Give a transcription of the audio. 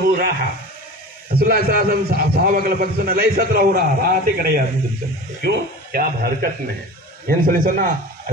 राहा। ரசூலுல்லாஹி ஸல்லல்லாஹு அலைஹி வஸல்லம் சஹாபாக்களை பத்தி சொன்ன லைஸத் லஹு ராஹா, ராஹத்தே கிடையாதுன்னு சொல்லி சொன்னாங்க. क्यों? कि आप हरकत में हैं। ஏன்னு சொல்லி சொன்னா.